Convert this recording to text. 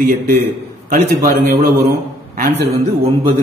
8. கழிச்சு பாருங்க எவ்வளவு வரும்? ஆன்சர் வந்து 9.